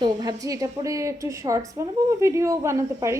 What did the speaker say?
তো ভাবছি এটা পরে একটু শর্টস বানাবো বা ভিডিও বানাতে পারি।